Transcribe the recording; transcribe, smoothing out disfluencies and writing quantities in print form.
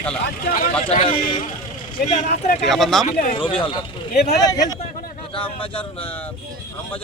খেলা বাচ্চাদের। ঠিক, আপনার নাম? রবি হালদার। এটা আমবাজার।